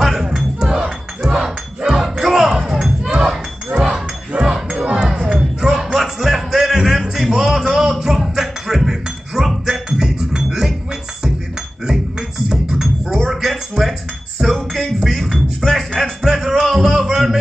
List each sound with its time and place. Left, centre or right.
0.0 s clink: centre
3.1 s a sound: centre
4.3 s music: right
4.6 s music: right
4.9 s music: centre
8.4 s clink: centre
11.8 s music: centre
12.8 s cutlery: centre
14.4 s music: centre
15.7 s music: centre
17.1 s a sound: centre